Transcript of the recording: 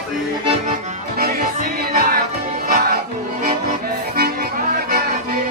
Me ensina, por favor, como é que faz.